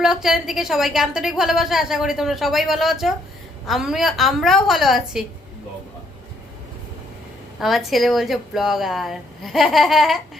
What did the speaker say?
Blog channel থেকে সবাইকে আন্তরিক ভালোবাসা। আশা করি তোমরা সবাই ভালো আছো, আমরাও ভালো আছি। আমার ছেলে বলছে ব্লগার।